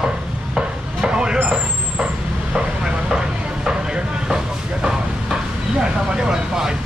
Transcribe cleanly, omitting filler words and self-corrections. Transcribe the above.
好了啦。鱼仔300了来100。